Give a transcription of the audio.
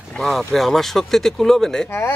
বাপরে, আমার শক্তিতে কুলোবে না। হ্যাঁ।